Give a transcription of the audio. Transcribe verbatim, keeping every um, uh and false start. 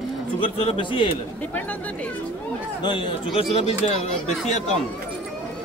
Sugar syrup ବେଶୀ ହେଇଗଲା। Depend on the taste. No, sugar syrup is uh, ବେଶୀ या କମ୍?